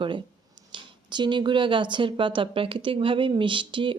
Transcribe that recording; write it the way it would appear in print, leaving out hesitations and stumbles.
করে। চিনিগুড়া গাছের পাতা প্রাকৃতিকভাবেই মিষ্টি।